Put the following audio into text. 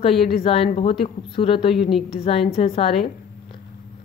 का ये डिज़ाइन बहुत ही खूबसूरत और यूनिक डिज़ाइन हैं सारे।